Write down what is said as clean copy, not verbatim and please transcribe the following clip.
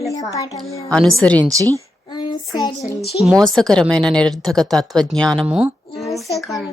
అనుసరించి మోసకరమైన నిరర్థక తత్వజ్ఞానము.